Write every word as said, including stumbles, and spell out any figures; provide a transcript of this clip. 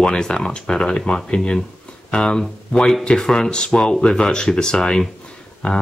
One is that much better in my opinion. Um, weight difference, well, they're virtually the same.